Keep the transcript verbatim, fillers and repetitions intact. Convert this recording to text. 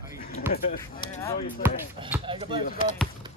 Enjoy your Sunday. Hey, good play, bro.